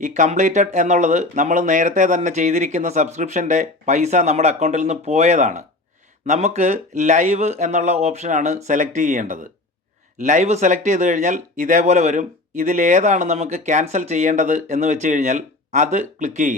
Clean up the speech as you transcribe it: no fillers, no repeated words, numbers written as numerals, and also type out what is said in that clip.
ഈ കംപ്ലീറ്റഡ് എന്നുള്ളത് നമ്മൾ നേരത്തെ തന്നെ ചെയ്തിരിക്കുന്ന സബ്സ്ക്രിപ്ഷന്റെ പൈസ നമ്മുടെ അക്കൗണ്ടിൽ നിന്ന് പോയതാണ്. നമുക്ക് ലൈവ് എന്നുള്ള ഓപ്ഷനാണ് സെലക്ട് ചെയ്യേണ്ടത്. ലൈവ് സെലക്ട് ചെയ്ത് കഴിഞ്ഞാൽ ഇതേപോലെ വരും. ഇതിലേതാണ് നമുക്ക് ക്യാൻസൽ ചെയ്യേണ്ടത് എന്ന് വെച്ച് കഴിഞ്ഞാൽ അത് ക്ലിക്ക് ചെയ്യുക.